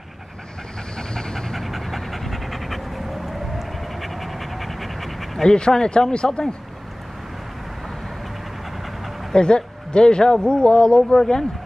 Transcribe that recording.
Are you trying to tell me something? Is it deja vu all over again?